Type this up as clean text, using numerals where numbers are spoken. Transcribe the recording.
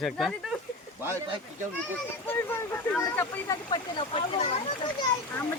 शकता. Bye bye, तुझ्या. चप्पलीसाठी पट्टे लाव, पट्टे लाव.